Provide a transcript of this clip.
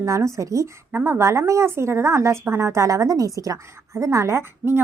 இருந்தாலும் சரி, நம்ம வளமையாக செய்கிறத தான் அல்லாஹ் சுப்ஹானஹு வ தஆலா வந்து நேசிக்கிறான். அதனால நீங்கள்